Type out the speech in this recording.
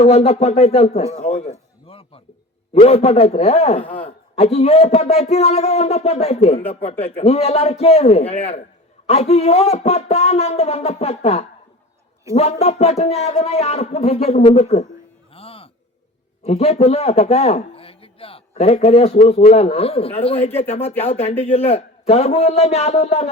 ಒಂದ ಪಟ್ಟ ಐತೆ ಅಂತ. ಹೌದು. 7 ಪಟ್ಟ ಐತ್ರಿ. ಆಕಿ 7 ಪಟ್ಟ ಐತಿ, ನನಗ ಒಂದ ಪಟ್ಟ ಐತಿ. ಒಂದ ಪಟ್ಟ ಐತೆ. ನೀವೆಲ್ಲಾರು ಕೇಳ್ರಿ. ಹೇಳ್ಯಾರ. ಆಕಿ 7 ಪಟ್ಟ, ನಂದು ಒಂದ ಪಟ್ಟ. ಒಂದ ಪಟ್ಟನ್ಯಾಗನ 2 ಫುಟ್ ಹಿಗ್ಗೈತಿ ಮುಂದಕ್ಕ. ಹಿಗ್ಗೈತಿಲ್ಲ ಕಾಕ? ಕರೆ ಕರೆ, ಸುಳ್ಳು ಸುಳ್ಳನ? ನಡುವ ಹಿಗ್ಗೈತೆ, ಮತ್ ಯಾವ ದಂಡಿಗಿಲ್ಲ. ಕೆಳಗೂ ಇಲ್ಲ, ಮ್ಯಾಲೂ ಇಲ್ಲ.